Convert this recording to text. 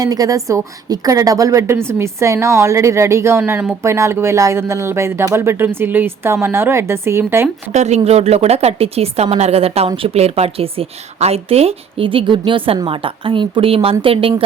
అయింది కదా. సో ఇక్కడ double bedrooms miss అయినా ఆల్రెడీ రెడీగా ఉన్న 34,545 డబల్ బెడ్రూమ్స్ ఇల్లు ఇస్తామన్నారు. At the same time outer ring రోడ్లో కూడా కట్టించి ఇస్తామన్నారు కదా, టౌన్షిప్లు ఏర్పాటు చేసి. అయితే ఇది గుడ్ న్యూస్ అనమాట. ఇప్పుడు ఈ మంత్ ఎండింగ్.